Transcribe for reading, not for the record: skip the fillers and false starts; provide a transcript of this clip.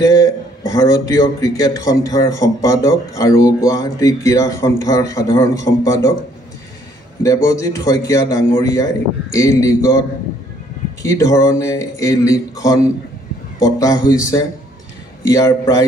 ভাৰতীয় ক্ৰিকেট সন্থাৰ সম্পাদক আৰু গুৱাহাটী ক্ৰীড়া সন্থাৰ সাধাৰণ সম্পাদক দেৱজিৎ শইকীয়া ডাঙৰীয়াই এই লীগত কি ধৰণে এই লীগখন পতা হৈছে, ইয়াৰ প্ৰাইজ।